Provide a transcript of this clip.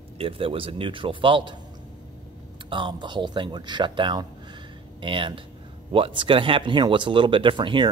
If there was a neutral fault, the whole thing would shut down. And what's going to happen here, and what's a little bit different here,